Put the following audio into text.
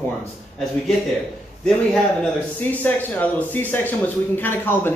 Forms as we get there. Then we have another C section, our little C section, which we can kind of call an